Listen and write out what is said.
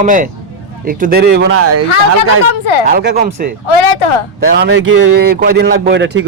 কমে একটু দেরি হইব না? হালকা তো কমছে। হালকা কমছে। ওইটাই তো। তাই মানে কি কয়দিন লাগবে এটা ঠিক?